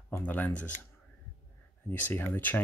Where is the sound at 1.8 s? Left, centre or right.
Left.